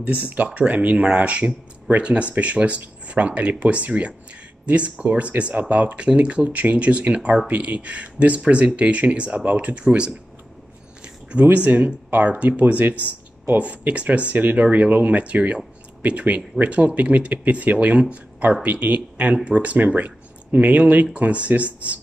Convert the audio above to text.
This is Dr. Amin Marashi, retina specialist from Aleppo, Syria. This course is about clinical changes in RPE. This presentation is about drusen. Drusen are deposits of extracellular yellow material between retinal pigment epithelium, RPE, and Bruch's membrane. Mainly consists